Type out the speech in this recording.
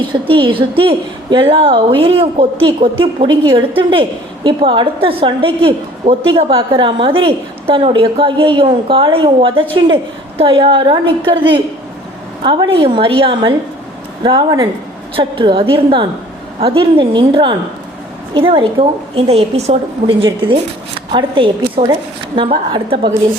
சுற்றி சுற்றி எல்லா உயிரையும் கொத்தி கொத்தி பிடுங்கி எடுத்துண்டு இப்போ அடுத்த சண்டைக்கு ஒத்திகை பார்க்குற மாதிரி தன்னுடைய கையையும் காலையும் உதச்சிண்டு தயாராக நிற்கிறது. அவனையும் அறியாமல் ராவணன் சற்று அதிர்ந்தான், அதிர்ந்து நின்றான். இது வரைக்கும் இந்த எபிசோடு முடிஞ்சிருக்குது. அடுத்த எபிசோடை நம்ம அடுத்த பகுதியில்.